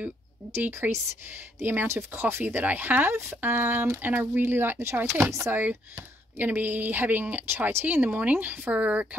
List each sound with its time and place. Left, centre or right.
0.6 s speech: right
1.6 s speech: right
1.9 s speech: right
2.4 s speech: right
5.6 s speech: right